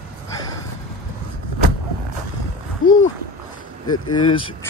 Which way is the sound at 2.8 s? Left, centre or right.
Left.